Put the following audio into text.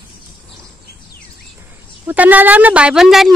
उता नजाऊ न, भाइ पनि जाने।